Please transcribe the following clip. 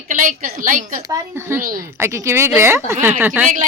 Like like. ಆಕಿ ಕಿವಿಗ್ರಿ. ಕಿವಿಗ್.